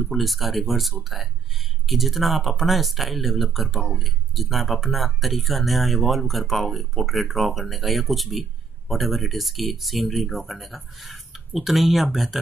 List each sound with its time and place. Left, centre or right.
0.0 s speech: centre